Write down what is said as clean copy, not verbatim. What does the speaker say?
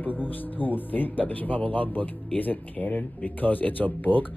People who think that the Survival Logbook isn't canon because it's a book.